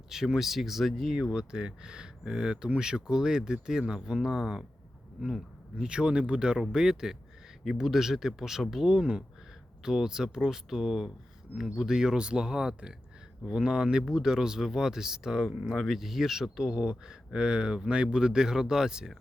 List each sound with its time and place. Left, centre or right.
0.1 s speech: centre
5.9 s speech: centre